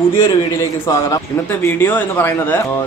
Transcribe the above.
പുതിയൊരു വീഡിയോയിലേക്ക് സ്വാഗതം. ഇന്നത്തെ വീഡിയോ എന്ന് പറയുന്നത്